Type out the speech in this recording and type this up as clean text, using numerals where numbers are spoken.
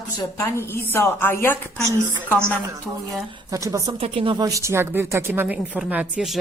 Dobrze, pani Izo, a jak pani skomentuje? Znaczy, bo są takie nowości, jakby takie mamy informacje, że